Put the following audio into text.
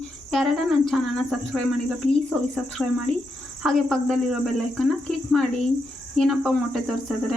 ಯಾರೆಲ್ಲ ನನ್ನ ಚಾನಲ್ನ ಸಬ್ಸ್ಕ್ರೈಬ್ ಮಾಡಿಲ್ಲ, ಪ್ಲೀಸ್ ಹೋಗಿ ಸಬ್ಸ್ಕ್ರೈಬ್ ಮಾಡಿ. ಹಾಗೆ ಪಕ್ಕದಲ್ಲಿರೋ ಬೆಲ್ಲೈಕನ್ನ ಕ್ಲಿಕ್ ಮಾಡಿ. ಏನಪ್ಪ ಮೊಟ್ಟೆ ತೋರಿಸ್ತಾ ಇದ್ದಾರೆ?